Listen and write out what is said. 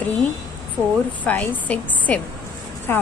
3, 4, 5, 6, 7. So